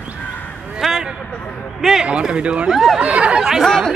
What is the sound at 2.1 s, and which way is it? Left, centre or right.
Speech, right.